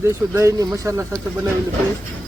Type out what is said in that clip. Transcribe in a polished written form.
દઈશું દહીંની મસાલા સાથે બનાવેલી પેસ્ટ.